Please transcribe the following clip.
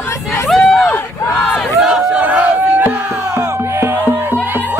Social housing now!